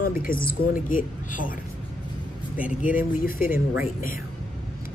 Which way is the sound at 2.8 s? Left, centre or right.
Left.